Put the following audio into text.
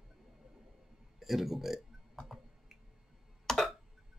It'll go back.